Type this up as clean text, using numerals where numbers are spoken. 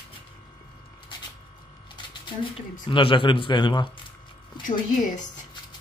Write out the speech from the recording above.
Це не кримська. У нас же кримської нема. Що, єсть.